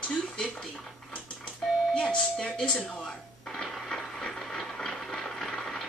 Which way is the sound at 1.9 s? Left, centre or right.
Centre.